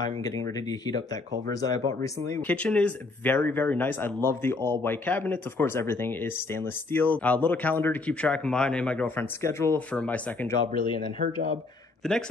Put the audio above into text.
I'm getting ready to heat up that Culver's that I bought recently. Kitchen is very, very nice. I love the all white cabinets. Of course, everything is stainless steel. A little calendar to keep track of mine and my girlfriend's schedule for my second job really, and then her job. The next